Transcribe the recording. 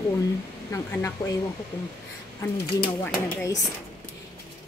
Ng anak ko, ewan ko kung anong ginawa niya, guys.